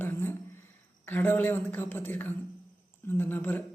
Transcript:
கடவுளே வந்து காப்பாற்றிருக்காங்க அந்த நபரை.